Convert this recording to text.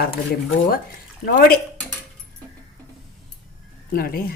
ಲಿಂಬು ನೋಡಿ ನೋಡಿ.